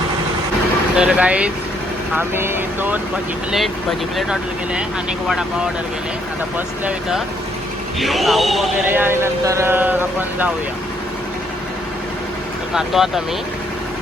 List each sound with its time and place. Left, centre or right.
0.9 s a man's voice: centre
4.2 s a man's voice: centre
7.9 s a man's voice: centre
12.7 s a man's voice: centre